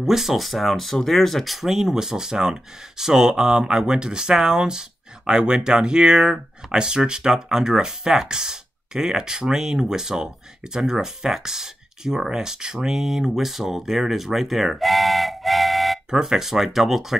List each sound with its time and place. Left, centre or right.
0.0 s speech: centre
16.1 s speech: centre